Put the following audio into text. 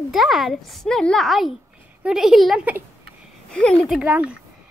Där! Snälla, aj! Gjorde illa mig. Lite grann.